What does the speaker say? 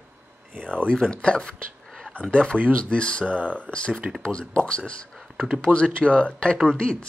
or even theft, and therefore use these safety deposit boxes to deposit your title deeds.